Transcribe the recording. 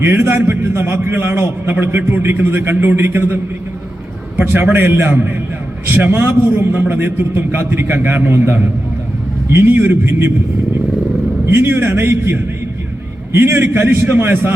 എഴുതാൻ പറ്റുന്ന വാക്കുകളാണോ നമ്മൾ കേട്ടുകൊണ്ടിരിക്കുന്നത്, കണ്ടുകൊണ്ടിരിക്കുന്നത്? പക്ഷെ അവിടെയെല്ലാം ക്ഷമാപൂർവം നമ്മുടെ നേതൃത്വം കാത്തിരിക്കാൻ കാരണം എന്താണ്? ഇനിയൊരു ഭിന്നിപ്പ്, ഇനിയൊരു അനൈക്യം, ഇനിയൊരു കലുഷിതമായ.